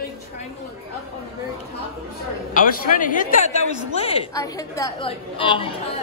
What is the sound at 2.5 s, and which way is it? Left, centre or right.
A man's voice, left.